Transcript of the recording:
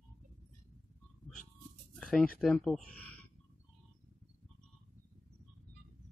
Geen stempels.